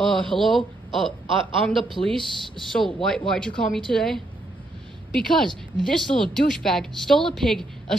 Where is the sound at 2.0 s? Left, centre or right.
Left.